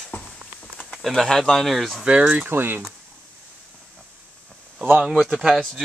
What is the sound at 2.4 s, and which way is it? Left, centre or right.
Speech, right.